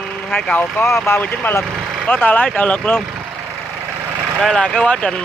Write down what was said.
Hai cầu có 39 mã lực, có tay lái trợ lực luôn. Đây là cái quá trình.